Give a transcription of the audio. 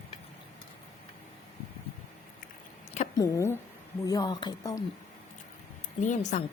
แคบหมู หมูยอ ไข่ต้ม อันนี้แอมสั่ง